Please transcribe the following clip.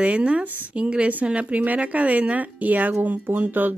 Cadenas, ingreso en la primera cadena y hago un punto